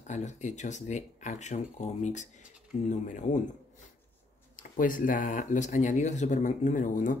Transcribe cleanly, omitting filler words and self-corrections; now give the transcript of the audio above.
A los hechos de Action Comics número 1. Pues los añadidos de Superman número 1.